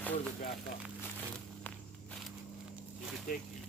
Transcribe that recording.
Further back up. You could take.